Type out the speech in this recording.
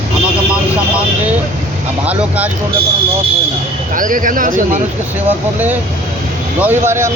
আমাকে মান সম্মান দে, আর ভালো কাজ করলে কোনো লস হয় না। কালকে কেন আসোনি? গরিব মানুষকে সেবা করলে রবিবারে আমি।